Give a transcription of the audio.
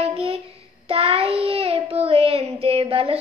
ತಾಯಿಯೇ ಪೊಗೆಯಂತೆ ಬಲ.